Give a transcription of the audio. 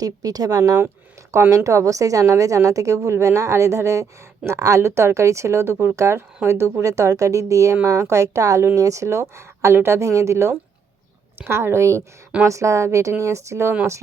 পিঠে বানাও, কমেন্টও অবশ্যই জানাবে, জানাতে কেউ ভুলবে না। আর এধারে আলুর তরকারি ছিল দুপুরকার, ওই দুপুরের তরকারি দিয়ে মা কয়েকটা আলু নিয়েছিল, আলুটা ভেঙে দিল। আর ওই মশলা বেটে নিয়ে এসেছিলো, মশলা।